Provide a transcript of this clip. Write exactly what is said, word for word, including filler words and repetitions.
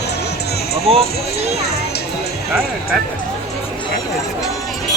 बाबू, काय काय काय?